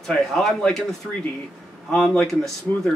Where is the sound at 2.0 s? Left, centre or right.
Centre.